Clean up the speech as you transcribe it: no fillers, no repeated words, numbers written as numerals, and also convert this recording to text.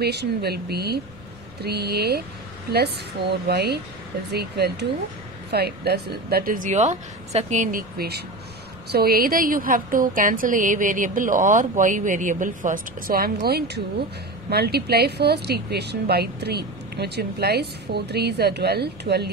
Equation will be 3a plus 4y is equal to 5. That is your second equation. So either you have to cancel a variable or y variable first. So I'm going to multiply first equation by 3, which implies 4 3s are 12, 12.